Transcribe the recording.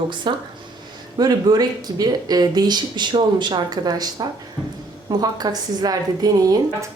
Yoksa böyle börek gibi değişik bir şey olmuş arkadaşlar. Muhakkak sizler de deneyin. Artık.